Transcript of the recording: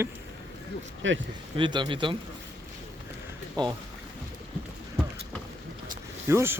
Cześć. Witam, witam. O. Już?